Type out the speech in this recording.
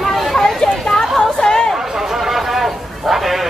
拒絕假普選。我哋。